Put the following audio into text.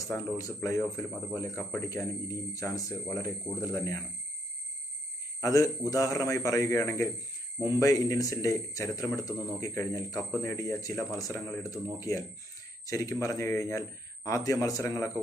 Rajasthan Royals play ഓഫിലും അതുപോലെ കപ്പടിക്കാനും ഇനിയും chance വളരെ കൂടുതൽ തന്നെയാണ്. അത് ഉദാഹരണമായി പറയുകയാണെങ്കിൽ മുംബൈ ഇന്ത്യൻസിന്റെ ചരിത്രമെടുത്തൊന്ന് നോക്കിക്കഴിഞ്ഞാൽ കപ്പ് നേടിയ ചില മത്സരങ്ങൾ എടുത്തു നോക്കിയാൽ ശരിക്കും പറഞ്ഞു കഴിഞ്ഞാൽ ആദ്യ മത്സരങ്ങളൊക്കെ